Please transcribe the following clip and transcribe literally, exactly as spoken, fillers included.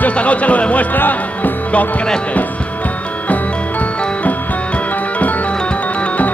Esta noche lo demuestra con creces.